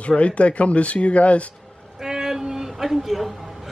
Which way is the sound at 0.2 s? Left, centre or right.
Left.